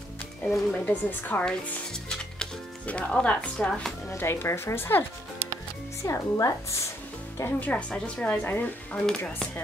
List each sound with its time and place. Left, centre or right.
0.4 s speech: centre
0.7 s a woman's voice: left
1.4 s speech: centre
4.1 s speech: left
6.0 s speech: left
7.6 s a woman's voice: centre